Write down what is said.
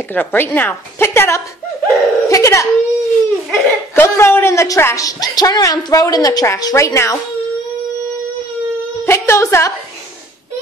Pick it up right now. Pick that up. Pick it up. Go throw it in the trash. Turn around, throw it in the trash right now. Pick those up.